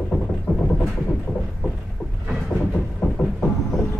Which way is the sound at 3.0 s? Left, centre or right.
Left.